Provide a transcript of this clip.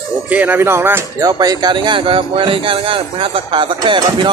โอเคนะพี่น้องนะ เดี๋ยวไปการในงานก่อนครับ ไปในงาน ไปหาซักผ้าซักแพรก่อนพี่น้อง